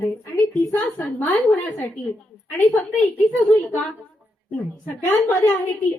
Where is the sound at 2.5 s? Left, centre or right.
Left.